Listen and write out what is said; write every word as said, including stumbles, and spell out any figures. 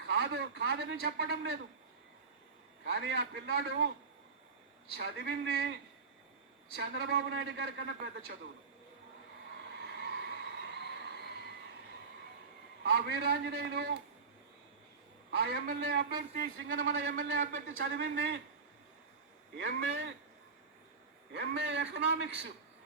కాదు కాదని చెప్పడం లేదు. కానీ ఆ పిల్లాడు చదివింది చంద్రబాబు నాయుడు గారి కన్నా పెద్ద చదువులు. ఆ వీరాంజనేయులు, ఆ ఎమ్మెల్యే అభ్యర్థి, సింగనమల ఎమ్మెల్యే అభ్యర్థి చదివింది MA MA economics.